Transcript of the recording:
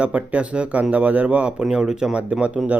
पट्ट्यासह कांदा बाजारभाव आपण या व्हिडिओच्या माध्यमातून जाणून.